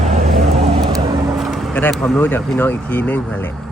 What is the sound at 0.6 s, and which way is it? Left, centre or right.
Speech, centre.